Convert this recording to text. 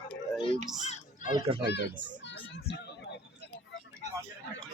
Alcohol drugs.